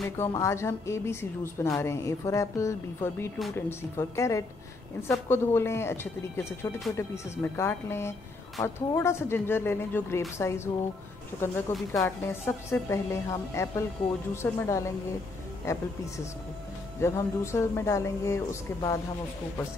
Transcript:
आज हम ABC juice बना रहे हैं। A for apple, B for beetroot and C for carrot। इन सबको धो लें अच्छे तरीके से, छोटे छोटे पीसेस में काट लें और थोड़ा सा जिंजर ले लें जो ग्रेप साइज़ हो, चुकंदर को भी काट लें। सबसे पहले हम एप्पल को जूसर में डालेंगे, एप्पल पीसेस को जब हम जूसर में डालेंगे उसके बाद हम उसको ऊपर से।